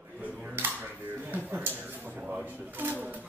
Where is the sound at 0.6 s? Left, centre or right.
Right.